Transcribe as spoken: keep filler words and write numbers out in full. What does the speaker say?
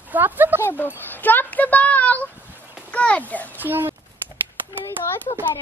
Drop the ball. Drop the ball. Good. There we go. I feel better.